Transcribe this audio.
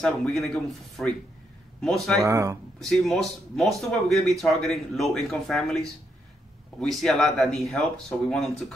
Sell them. We're gonna give them for free. Most likely, see, most of what we're gonna be targeting low income families. We see a lot that need help, so we want them to.